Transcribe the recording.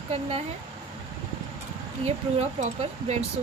करना है कि ये पूरा प्रॉपर ब्रेड।